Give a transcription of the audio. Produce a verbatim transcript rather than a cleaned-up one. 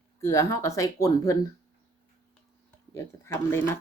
เกลือเฮาก็ใส่ก้นเพิ่น เดี๋ยวจะทำเลยนะ